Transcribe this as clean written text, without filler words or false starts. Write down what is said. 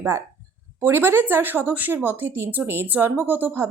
পরিবারের চার সদস্যের মধ্যে তিনজনই জন্মগতভাবে।